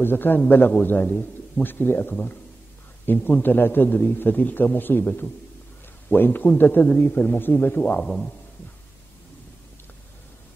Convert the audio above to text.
وإذا كان بلغ ذلك مشكلة أكبر. إن كنت لا تدري فتلك مصيبة، وإن كنت تدري فالمصيبة أعظم.